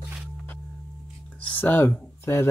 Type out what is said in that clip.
So there.